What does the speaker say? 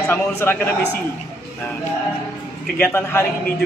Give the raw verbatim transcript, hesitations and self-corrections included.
Sama unsur akademisi. Nah, kegiatan hari ini juga.